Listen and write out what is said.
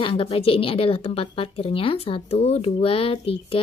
Anggap aja ini adalah tempat parkirnya. 1, 2, 3,